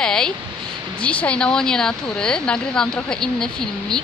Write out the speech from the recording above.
Hej! Dzisiaj na łonie natury nagrywam trochę inny filmik.